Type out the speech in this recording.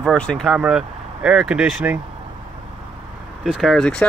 Reversing camera, air conditioning. This car is exceptional.